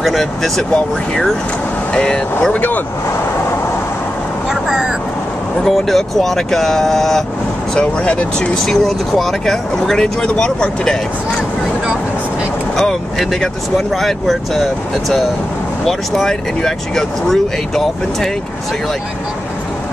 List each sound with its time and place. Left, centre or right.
0.0 s speech: centre
2.5 s speech: left
4.5 s vehicle: centre
5.6 s speech: centre
7.8 s speech: left
8.4 s speech: centre
12.7 s speech: centre